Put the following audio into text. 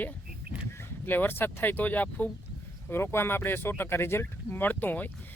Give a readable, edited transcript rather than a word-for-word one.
એટલે વરસાદ થાય તો જ આ ફૂગ રોકવામાં આપણે 100% રિઝલ્ટ મળતું હોય.